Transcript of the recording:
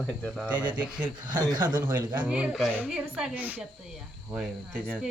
त्याच्यात एक खीर खांदून होईल का? मग काय? विहीर सगळ्यांच्यात या. होय, त्याच्यात.